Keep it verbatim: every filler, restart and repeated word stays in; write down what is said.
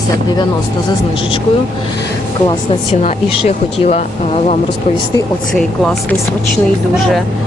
дев'яносто за знижечкою. Класна ціна. І ще хотіла вам розповісти оцей класний, смачний дуже.